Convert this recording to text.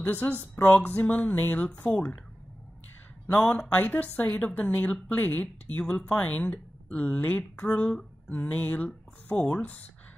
This is proximal nail fold. Now on either side of the nail plate, you will find lateral nail folds.